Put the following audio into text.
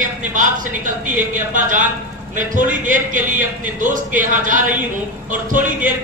अपने बाप से निकलती है कि अब्बा जान, मैं थोड़ी देर के लिए अपने दोस्त के यहाँ जा रही हूँ और थोड़ी देर।